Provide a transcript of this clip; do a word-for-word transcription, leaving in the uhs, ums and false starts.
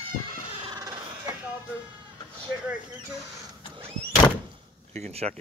Check all the shit right here too. You can check.